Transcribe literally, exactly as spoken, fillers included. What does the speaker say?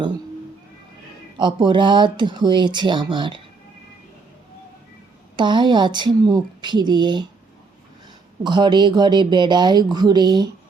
অপরাধ হয়েছে আমার, তাই আছে মুখ ফিরিয়ে, ঘরে ঘরে বেড়ায় ঘুরে।